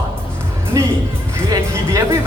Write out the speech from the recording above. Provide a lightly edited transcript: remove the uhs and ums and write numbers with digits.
นี่คือ NTB Heavyweight.